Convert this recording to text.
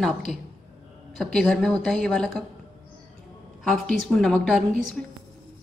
नाप के, सबके घर में होता है ये वाला cup. Half teaspoon नमक डालूंगी इसमें।